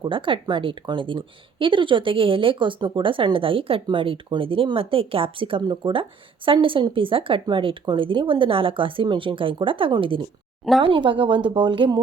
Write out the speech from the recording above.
ಕೂಡ ಕಟ್ ಮಾಡಿ ಇಟ್ಕೊಂಡಿದ್ದೀನಿ. ಇದ್ರ ಜೊತೆಗೆ ಎಲೆಕೋಸನ್ನು ಕೂಡ ಸಣ್ಣದಾಗಿ ಕಟ್ ಮಾಡಿ ಇಟ್ಕೊಂಡಿದ್ದೀನಿ. ಮತ್ತು ಕ್ಯಾಪ್ಸಿಕಮ್ನು ಕೂಡ ಸಣ್ಣ ಸಣ್ಣ ಪೀಸಾಗಿ ಕಟ್ ಮಾಡಿ ಇಟ್ಕೊಂಡಿದ್ದೀನಿ. ಒಂದು 4 ಹಸಿಮೆಣಸಿನ್ಕಾಯಿ ಕೂಡ ತಗೊಂಡಿದ್ದೀನಿ. ನಾನಿವಾಗ ಒಂದು ಬೌಲ್ಗೆ